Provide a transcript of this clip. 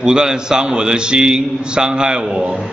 不断的伤我的心，伤害我。